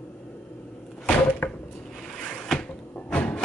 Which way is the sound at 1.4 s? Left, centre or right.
Left.